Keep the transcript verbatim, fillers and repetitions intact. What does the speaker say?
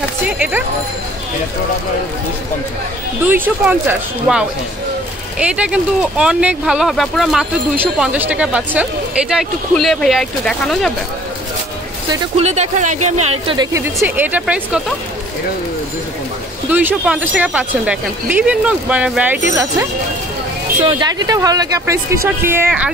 দেখাচ্ছি। এটা দুইশো পঞ্চাশ। ওয়াও, এটা কিন্তু অনেক ভালো হবে, আপনারা মাত্র দুইশো পঞ্চাশ টাকা পাচ্ছেন। এটা একটু খুলে ভাইয়া একটু দেখানো যাবে? তো এটা খুলে দেখার আগে আমি আরেকটা দেখিয়ে দিচ্ছি। এটা প্রাইস কত? দুইশো পঞ্চাশ টাকা পাচ্ছেন। দেখেন বিভিন্ন মানে ভ্যারাইটিস আছে। সো যার যেটা ভালো লাগে আপনার স্ক্রিনশট নিয়ে।